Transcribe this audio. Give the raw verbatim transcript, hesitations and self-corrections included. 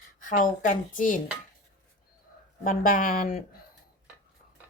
ข้าวกันจีน บานๆ